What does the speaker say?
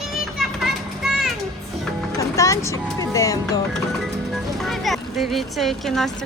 Фонтанчик, підемо, добре. Дивіться, які Настя.